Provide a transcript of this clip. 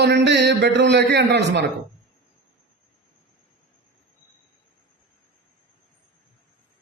నుండి బెడ్రూమ్లోకి ఎంట్రన్స్ మనకు.